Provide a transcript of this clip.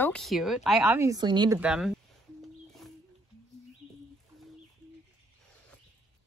So cute. I obviously needed them.